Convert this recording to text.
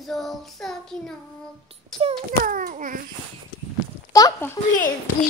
Ol, sakin ol.